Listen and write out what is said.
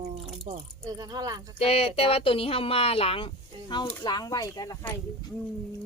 บ่ เออกันเฮาล้างคักๆ แต่ว่าตัวนี้เฮามาล้าง เฮาล้างไว้กันละไข่อยู่ อืม